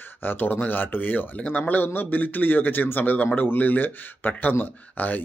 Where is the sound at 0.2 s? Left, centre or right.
Left.